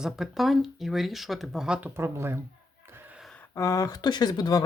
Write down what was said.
Запитань і вирішувати багато проблем. Хто щось буде вам